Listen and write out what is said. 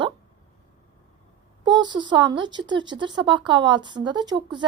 Bol susamlı çıtır çıtır sabah kahvaltısında da çok güzel.